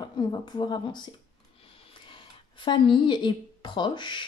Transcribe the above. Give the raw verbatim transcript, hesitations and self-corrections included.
On va pouvoir avancer. Famille et proches.